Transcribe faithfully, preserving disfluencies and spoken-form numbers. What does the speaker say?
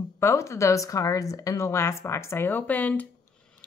Both of those cards in the last box I opened.